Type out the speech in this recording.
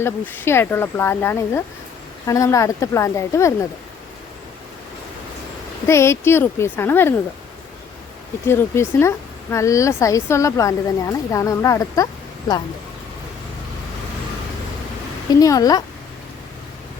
ബുഷിയായിട്ടുള്ള പ്ലാന്റാണ് ഇത്. ആണ് നമ്മുടെ അടുത്ത പ്ലാന്റായിട്ട് വരുന്നത്. ഇത് 80 റുപ്പീസാണ് വരുന്നത്. 80 റുപ്പീസിന് നല്ല സൈസുള്ള പ്ലാന്റ് തന്നെയാണ്. ഇതാണ് നമ്മുടെ അടുത്ത പ്ലാന്റ്. ഇനിയുള്ള